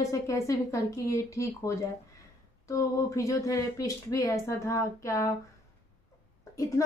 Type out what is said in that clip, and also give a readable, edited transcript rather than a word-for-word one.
से कैसे भी करके ये ठीक हो जाए। तो वो फिजियोथेरेपिस्ट भी ऐसा था क्या, इतना।